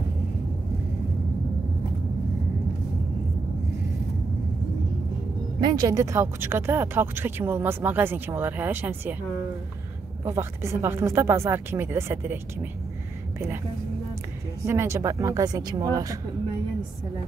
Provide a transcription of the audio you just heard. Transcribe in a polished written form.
Məncə indi Talkuçkada Talkuçka kimi olmaz, mağazin kimi olar, hə, Şəmsiyə? Hə. O vaxt bizim vaxtımızda bazar kimi idi də, Sədərək kimi. Belə. İndi məncə mağazin kimi olar. Müəyyən hissələr.